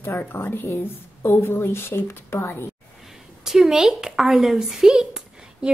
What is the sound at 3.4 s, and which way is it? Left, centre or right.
A woman's voice, centre.